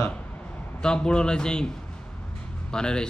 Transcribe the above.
त बुढोलाई चाहिँ भनेर।